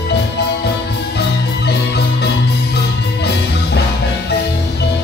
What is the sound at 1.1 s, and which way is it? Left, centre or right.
Music, left.